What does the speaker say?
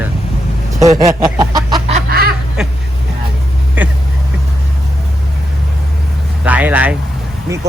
หลายหลายมี